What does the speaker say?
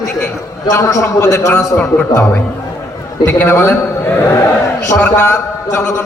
জনসম্পদে transform করতে হবে, ঠিক কিনা বলেন? সরকার জনগণ।